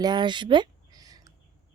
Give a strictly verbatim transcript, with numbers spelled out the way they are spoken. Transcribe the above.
আসবে।